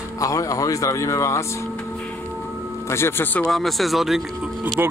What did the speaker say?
Ahoj, ahoj, zdravíme vás. Takže přesouváme se z.